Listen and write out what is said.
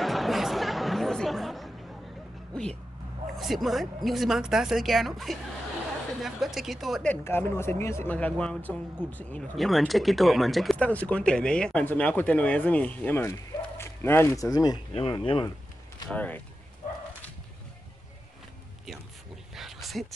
Weh yuh seh? Music Man? Wait. Music Man? Music Man start sell car now? I seh mi haffi go check it out then, 'cause mi know seh Music Man a gwaan wid some good something, yuh know. Yeah, man, check it out, man. Check it out. Stanley come tell mi, yeah. Man, so mi a cut yuh now, yuh see mi? Yeah, man. Nah, you see mi? Yeah, man, yeah, man. Alright. Damn fool. No sense.